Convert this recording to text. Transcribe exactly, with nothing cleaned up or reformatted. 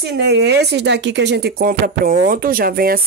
Ensinei esses daqui que a gente compra pronto, já vem assim.